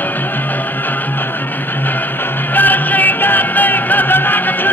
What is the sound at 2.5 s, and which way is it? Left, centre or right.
Music, left.